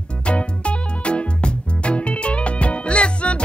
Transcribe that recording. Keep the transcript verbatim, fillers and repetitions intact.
Listen.